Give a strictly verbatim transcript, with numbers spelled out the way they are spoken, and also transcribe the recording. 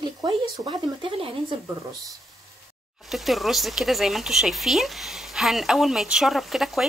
كويس، وبعد ما تغلي هننزل بالرز. حطيت الرز كده زي ما أنتم شايفين، هن أول ما يتشرب كده كويس.